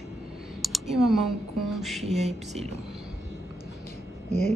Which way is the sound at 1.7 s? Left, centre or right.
Centre.